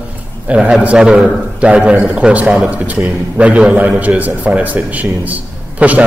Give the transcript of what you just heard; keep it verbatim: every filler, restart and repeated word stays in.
And I had this other diagram of the correspondence between regular languages and finite state machines. Pushdown.